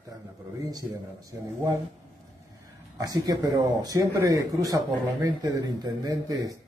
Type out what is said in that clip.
Está en la provincia y en la nación igual. Así que, pero siempre cruza por la mente del intendente.